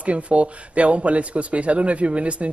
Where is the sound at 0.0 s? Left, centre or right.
Right.